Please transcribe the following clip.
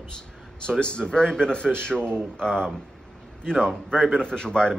So this is a very beneficial, very beneficial vitamin.